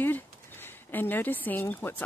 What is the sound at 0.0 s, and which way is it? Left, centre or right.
Speech, left.